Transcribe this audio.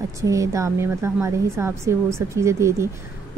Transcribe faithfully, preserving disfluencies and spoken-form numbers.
अच्छे दाम में, मतलब हमारे हिसाब से वो सब चीज़ें दे दी।